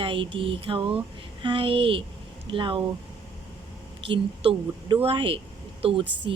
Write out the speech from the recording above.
ดีเขาให้ เรา กินตูดด้วย ตูดสี